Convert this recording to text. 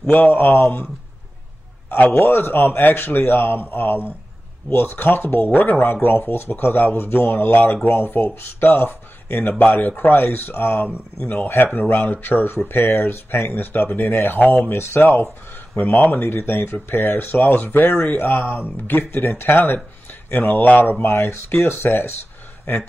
Well, I was actually was comfortable working around grown folks because I was doing a lot of grown folks stuff in the body of Christ, helping around the church, repairs, painting and stuff, and then at home itself when mama needed things repaired. So I was very gifted and talented in a lot of my skill sets and